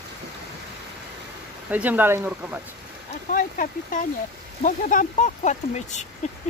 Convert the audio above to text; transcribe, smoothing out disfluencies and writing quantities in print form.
To idziemy dalej nurkować. Ahoj, kapitanie, mogę wam pokład myć.